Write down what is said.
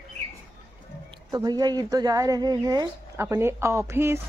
तो भैया ये तो जा रहे हैं अपने ऑफिस।